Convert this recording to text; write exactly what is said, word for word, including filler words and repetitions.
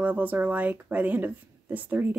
Levels are like by the end of this thirty